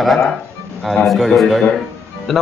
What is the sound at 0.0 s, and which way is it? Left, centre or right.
Speech, centre.